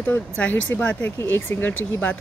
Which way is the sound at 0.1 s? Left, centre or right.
Left.